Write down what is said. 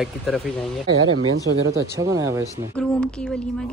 की तरफ ही जाएंगे। यार एम्बियंस वगैरह तो अच्छा बनाया हुआ है इसने। ग्रूम की वलीमा।